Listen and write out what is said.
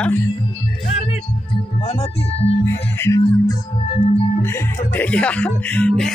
ᱴᱷᱤᱠ ᱜᱮᱭᱟ᱾